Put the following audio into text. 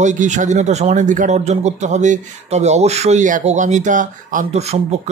উভয়কেই স্বাধীনতা সমানাধিকার অর্জন করতে হবে, তবে অবশ্যই একগামিতা, আন্তঃসম্পর্ক।